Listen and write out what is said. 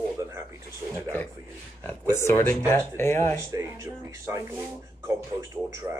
More than happy to sort it out for you. At the Sorting Hat AI. Stage of recycling, compost or trash.